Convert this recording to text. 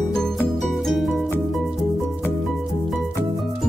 (no speech)